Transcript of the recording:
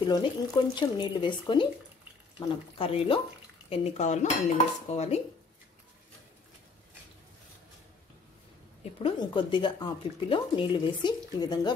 ఇందులోనే ఇంకొంచెం నీళ్లు వేసుకొని మనం కర్రీలో ఎన్ని కావాలో అన్ని వేసుకోవాలి. ఇప్పుడు ఇంకొద్దిగా ఆ పిప్పిలో నీళ్లు వేసి ఈ విధంగా.